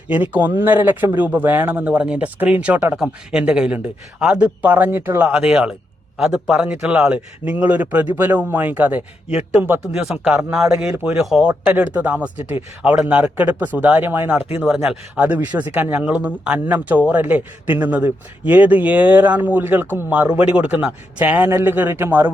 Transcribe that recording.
എനിക്ക് 1.5 ലക്ഷം രൂപ വേണമെന്ന് പറഞ്ഞ് എന്റെ സ്ക്രീൻഷോട്ട് അടക്കം എന്റെ കയ്യിലുണ്ട്. അത് പറഞ്ഞിട്ടുള്ള അതേ ആൾ, അത് പറഞ്ഞിട്ടുള്ള ആൾ നിങ്ങളൊരു പ്രതിഫലവും വാങ്ങിക്കാതെ 8ഉം 10ഉം ദിവസം കർണാടകയിൽ പോയി ഒരു ഹോട്ടലെടുത്ത് താമസിച്ചിട്ട് അവിടെ നറുക്കെടുപ്പ് സുതാര്യമായി നടത്തിയെന്ന് പറഞ്ഞാൽ അത് വിശ്വസിക്കാൻ ഞങ്ങളൊന്നും അന്നം ചോറല്ലേ തിന്നുന്നത്. ഏത് ഏറാൻ മൂലികൾക്കും മറുപടി കൊടുക്കുന്ന ചാനലിൽ കയറിയിട്ട് മറുപടി.